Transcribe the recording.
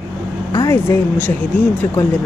أعزائي المشاهدين في كل.